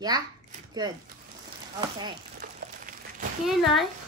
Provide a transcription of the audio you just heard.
Yeah? Good. Okay. Can I?